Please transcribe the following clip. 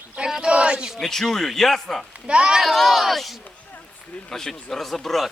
Так точно. Не чую, ясно? Да, точно. Значить, розібратися.